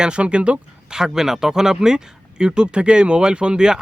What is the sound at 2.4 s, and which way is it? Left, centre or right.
Speech, right.